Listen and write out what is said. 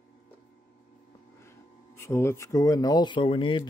So let's go in. Also, we need